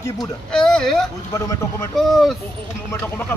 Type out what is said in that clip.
Kibuda. Eh. Ujipata umetoka Boss. Umetoka mpaka.